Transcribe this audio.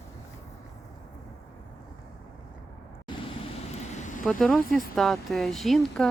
По дорозі статуя жінка.